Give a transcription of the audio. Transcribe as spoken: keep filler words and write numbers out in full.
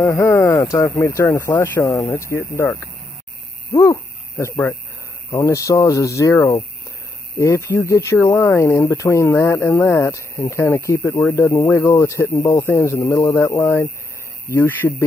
Uh-huh, time for me to turn the flash on. It's getting dark. Woo! That's bright. On this saw is a zero. If you get your line in between that and that and kind of keep it where it doesn't wiggle, it's hitting both ends in the middle of that line, you should be.